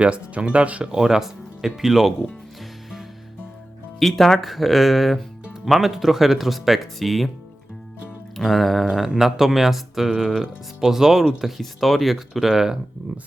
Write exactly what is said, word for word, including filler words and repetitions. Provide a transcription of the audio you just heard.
Gwiazd ciąg dalszy oraz epilogu. I tak yy, mamy tu trochę retrospekcji, yy, natomiast yy, z pozoru te historie, które